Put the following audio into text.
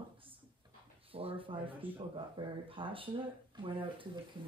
4 or 5 people got very passionate, went out to the community.